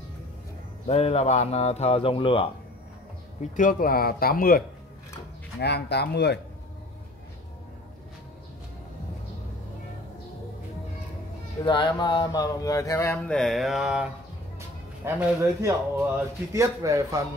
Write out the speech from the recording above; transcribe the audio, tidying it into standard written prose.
Đây là bàn thờ rồng lửa, kích thước là 80, ngang 80. Bây giờ em mời mọi người theo em để em giới thiệu chi tiết về phần.